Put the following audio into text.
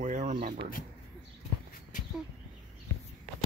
Way I remembered.